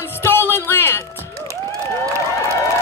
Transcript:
Stolen land.